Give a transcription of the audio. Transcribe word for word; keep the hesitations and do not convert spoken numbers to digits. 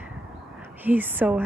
He's so